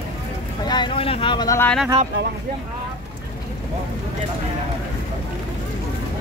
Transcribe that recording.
ขยายน้อยนะครับ อันตรายนะครับ ระวังเสี้ยมครับ